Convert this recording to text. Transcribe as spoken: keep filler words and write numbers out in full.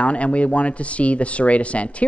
And we wanted to see the serratus anterior.